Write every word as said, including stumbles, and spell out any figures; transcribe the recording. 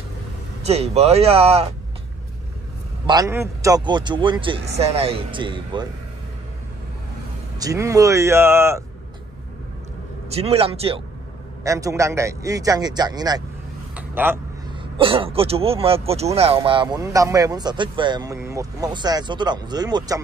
Chỉ với uh, bán cho cô chú anh chị xe này chỉ với chín mươi uh, chín mươi lăm triệu. Em Trung đang để y chang hiện trạng như này. Đó. Cô chú mà cô chú nào mà muốn đam mê, muốn sở thích về mình một cái mẫu xe số tự động dưới một trăm.